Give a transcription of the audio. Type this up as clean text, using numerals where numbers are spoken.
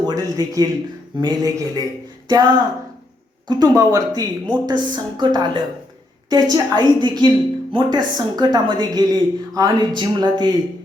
वडील देखील मेले गेले. त्या कुटुंबावरती मोठं संकट आलं. त्याची आई देखील मोठ्या संकटामध्ये गेली आणि जिमला ती.